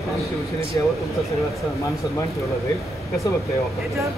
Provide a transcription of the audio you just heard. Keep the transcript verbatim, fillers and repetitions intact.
शिवसेनेत यावं, तुमचा सगळा मान सन्मान ठेवला जाईल, कसं बघताय? याच्यावर?